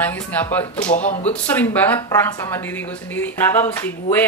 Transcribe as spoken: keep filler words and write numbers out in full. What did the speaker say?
Nangis nggak apa, itu bohong. Gue tuh sering banget perang sama diri gue sendiri. Kenapa mesti gue?